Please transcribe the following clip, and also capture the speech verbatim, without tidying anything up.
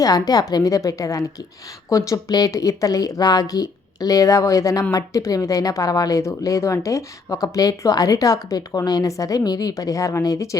అంటే ఆ ప్రమిద పెట్టేదానికి కొంచెం ప్లేట్ ఇత్తలి, రాగి లేదా ఏదైనా మట్టి ప్రమిదైనా పర్వాలేదు. లేదు అంటే ఒక ప్లేట్లో అరిటాకు పెట్టుకొని అయినా సరే మీరు ఈ పరిహారం అనేది.